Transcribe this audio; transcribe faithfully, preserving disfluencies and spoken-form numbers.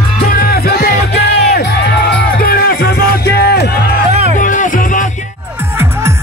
Ganesh Banke! Ganesh Banke! Ganesh Banke!